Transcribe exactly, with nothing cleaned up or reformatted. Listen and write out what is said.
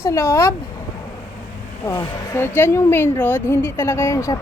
Sa loob. Oh, so dyan yung main road, hindi talaga yan siya.